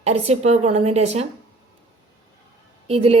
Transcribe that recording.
അരിച്ചുപ്പ് കൊണ്ടുവന്നതിന് ശേഷം ഇതിൽ.